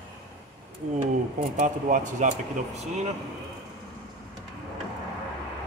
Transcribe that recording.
O contato do WhatsApp aqui da oficina.